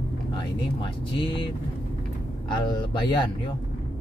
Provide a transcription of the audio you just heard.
Nah, ini Masjid Al Bayan yo.